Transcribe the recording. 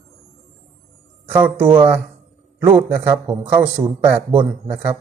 เข้าตัว รูดนะครับผมเข้า 08 บนนะครับ